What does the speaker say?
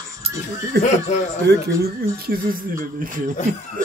Le game ityhisusile le game.